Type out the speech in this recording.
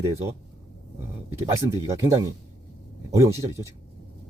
대해서 이렇게 말씀드리기가 굉장히 어려운 시절이죠, 지금.